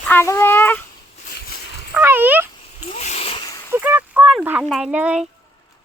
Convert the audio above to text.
अरे आई, तिकडं कोण भांडायलंय?